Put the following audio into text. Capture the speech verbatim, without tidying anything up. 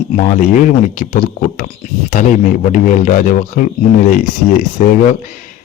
மாலை ஏழு மணிக்கு பொதுக்கூட்டம். தலைமை வடிவேல்ராஜ் அவர்கள், முன்னிலை சி ஐ சேகர்.